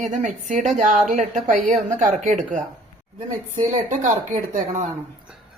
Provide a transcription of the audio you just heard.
ഇത് മിക്സിയുടെ ജാറിലിട്ട് പയ്യെ ഒന്ന് കറക്കിയെടുക്കുക. ഇത് മിക്സിയിലിട്ട് കറക്കിയെടുത്തേക്കണതാണ്.